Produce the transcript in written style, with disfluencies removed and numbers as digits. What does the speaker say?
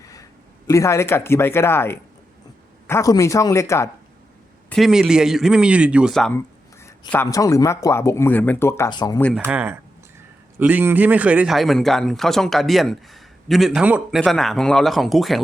Retire rear guard กี่ใบก็ได้ ถ้าคุณมีช่อง rear guard ที่มี rear อยู่ที่ไม่มี unit อยู่สามช่องหรือมากกว่าบวก10,000เป็นตัวการ์ด25,000ลิงที่ไม่เคยได้ใช้เหมือนกันเข้าช่อง guardian unit ทั้งหมดในสนามของเราและของคู่แข่ง